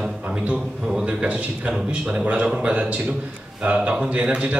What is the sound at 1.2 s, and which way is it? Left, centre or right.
A man's voice, right.